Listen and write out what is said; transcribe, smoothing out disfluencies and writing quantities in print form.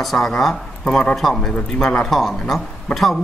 စာကဘယ်မှာတော့ထောက်မလဲဆိုတော့ဒီမှာလာထောက်ရမယ်နော်။မထောက်ဘူး။